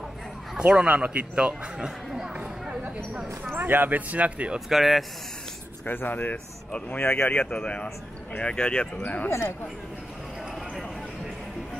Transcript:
コロナのキット。いや、別しなくていい。お疲れです。お疲れ様です。お土産ありがとうございます。お土産ありがとうございます。